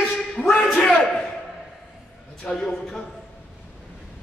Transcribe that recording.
Written. That's how you overcome.